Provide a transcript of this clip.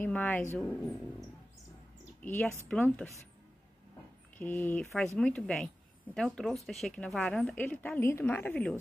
Animais e as plantas, que faz muito bem. Então, eu trouxe, deixei aqui na varanda, ele tá lindo, maravilhoso.